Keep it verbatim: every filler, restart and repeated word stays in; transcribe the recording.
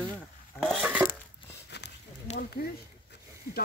Small fish.